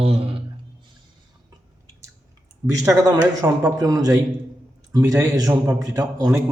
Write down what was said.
20 টাকা দামের শনপাপড়ি অনুযায়ী মিঠাই এই শনপাপড়িটা অনেক।